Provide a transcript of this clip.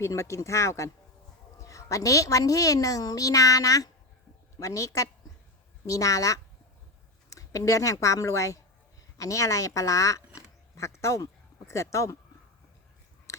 พินมากินข้าวกัน วันนี้วันที่1มีนานะ วันนี้ก็ มีนาละ เป็นเดือนแห่งความรวย อันนี้อะไรปลาร้า ผักต้มมะเขือต้ม